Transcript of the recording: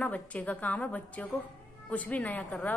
बच्चे का काम है, बच्चे को कुछ भी नया कर रहा।